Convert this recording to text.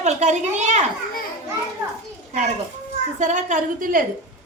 కరిగినాయా? కరగవు. చూసారా, కరుగుతులేదు.